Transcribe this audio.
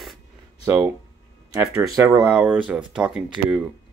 So after several hours of talking to